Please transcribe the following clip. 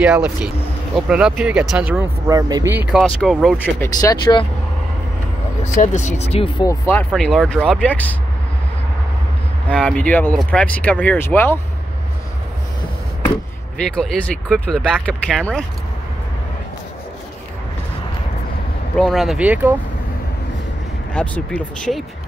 Liftgate. Open it up here, you got tons of room for wherever it may be, Costco, road trip, etc. Like I said, the seats do fold flat for any larger objects. You do have a little privacy cover here as well. The vehicle is equipped with a backup camera. Rolling around the vehicle, absolute beautiful shape.